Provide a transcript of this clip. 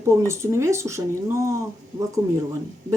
Повністю не висушені, але вакууміровані.